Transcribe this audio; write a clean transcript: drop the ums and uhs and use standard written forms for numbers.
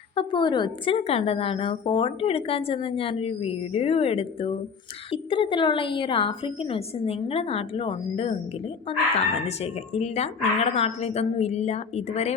അപ്പോൾ ഒരു ഒച്ചിനെ കണ്ടതാണ്. ഫോട്ടോ എടുക്കാൻ ചെന്ന് ഞാനൊരു വീഡിയോ എടുത്തു. ഇത്തരത്തിലുള്ള ഈ ഒരു ആഫ്രിക്കൻ ഒച്ച് നിങ്ങളുടെ നാട്ടിലും ഉണ്ട് എങ്കിൽ ഒന്ന് കമൻറ്റ് ചെയ്യുക. ഇല്ല, നിങ്ങളുടെ നാട്ടിൽ ഇതൊന്നും ഇല്ല, ഇതുവരെ.